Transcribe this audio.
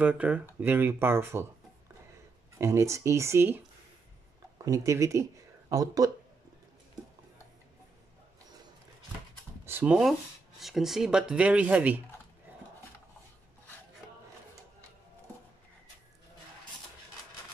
Inverter, very powerful, and it's AC connectivity output. Small, as you can see, but very heavy.